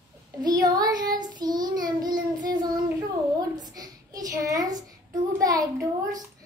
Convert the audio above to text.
We all have seen ambulances on roads. It has two back doors.